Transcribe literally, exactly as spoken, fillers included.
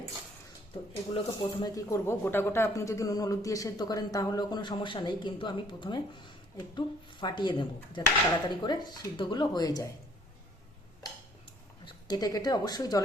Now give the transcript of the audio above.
তো এগুলোকে প্রথমে কি করব, গোটা গোটা আপনি যদি নুন হলুদ দিয়ে সেদ্ধ করেন তাহলেও কোনো সমস্যা নেই, কিন্তু আমি প্রথমে একটু ফাটিয়ে দেবো যাতে তাড়াতাড়ি করে সিদ্ধগুলো হয়ে যায়। কেটে কেটে অবশ্যই জলে।